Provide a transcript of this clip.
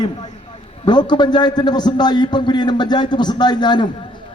Block പഞ്ചായത്തിന്റെ പ്രസിഡന്റായി ഈപ്പൻ കുര്യനും പഞ്ചായത്ത് പ്രസിഡന്റായി ഞാനും.